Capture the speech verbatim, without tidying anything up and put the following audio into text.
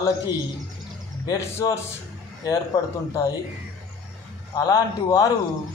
వాళ్ళకి bed source ఏర్పడుతుంటాయి. అలాంటి వారు.